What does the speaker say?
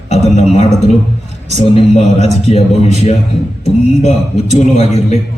ಅದನ್ನು ಮಾಡಿದ್ರು. ಸೊ ನಿಮ್ಮ ರಾಜಕೀಯ ಭವಿಷ್ಯ ತುಂಬ ಉಜ್ವಲವಾಗಿರಲಿ.